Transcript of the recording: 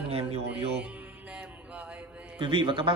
Nghe Audio. Quý vị và các bác.